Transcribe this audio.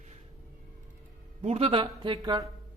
Burada da tekrar.